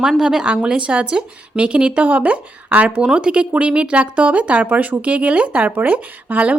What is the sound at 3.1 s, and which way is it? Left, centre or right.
Speech, centre.